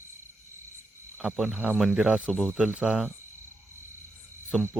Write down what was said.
आपण हा मंदिरासभोवतालचा संपूर्ण.